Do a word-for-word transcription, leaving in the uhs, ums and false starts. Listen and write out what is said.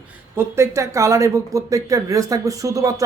প্রত্যেকটা কালার এবং প্রত্যেকটা ড্রেস থাকবে শুধুমাত্র।